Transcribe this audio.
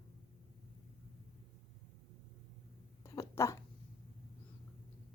잡았다.